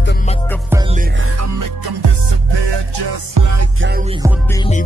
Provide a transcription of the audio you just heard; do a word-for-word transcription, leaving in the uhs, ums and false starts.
The Machiavelli. I make them disappear just like Harry Houdini.